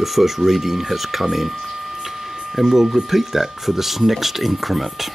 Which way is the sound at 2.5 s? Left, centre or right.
Centre.